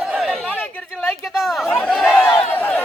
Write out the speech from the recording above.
వర్ధిల్లాలి గిరిజనుల ఐక్యత.